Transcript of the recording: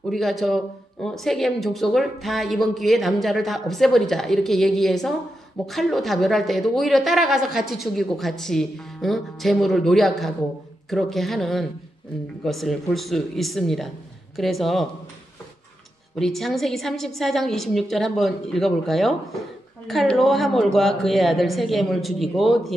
우리가 저 세겜 족속을 다 이번 기회에 남자를 다 없애버리자 이렇게 얘기해서 뭐 칼로 다 멸할 때에도 오히려 따라가서 같이 죽이고 같이 재물을 노략하고 그렇게 하는 것을 볼 수 있습니다. 그래서 우리 창세기 34장 26절 한번 읽어볼까요? 칼로 하몰과 그의 아들 세겜을 죽이고.